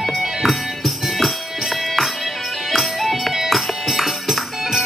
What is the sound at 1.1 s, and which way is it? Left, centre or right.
Music, centre.